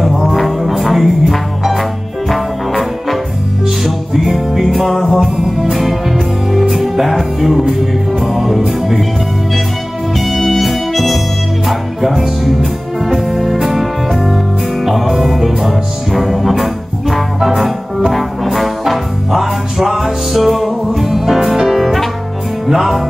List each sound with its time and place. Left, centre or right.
0.4 s music: centre
10.1 s music: centre
18.1 s trombone: centre
22.7 s music: centre